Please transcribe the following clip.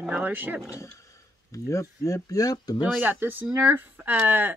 $10 shipped. Yep. And then we got this Nerf.